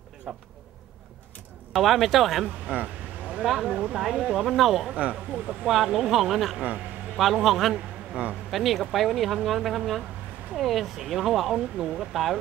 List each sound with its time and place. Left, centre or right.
0.3 s speech: centre
1.7 s speech: centre
2.6 s a sound: right
3.4 s speech: centre
5.1 s speech: centre
5.7 s a man's voice: centre